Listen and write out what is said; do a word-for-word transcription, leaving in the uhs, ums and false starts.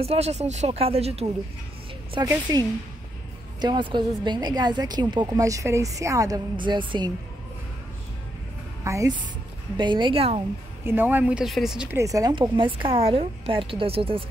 As lojas são socadas de tudo. Só que assim, tem umas coisas bem legais aqui, um pouco mais diferenciada, vamos dizer assim. Mas bem legal. E não é muita diferença de preço. Ela é um pouco mais cara, perto das outras.